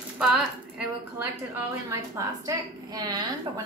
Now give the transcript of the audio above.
But I will collect it all in my plastic, and when